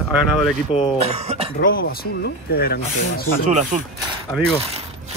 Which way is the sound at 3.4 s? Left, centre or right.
Right.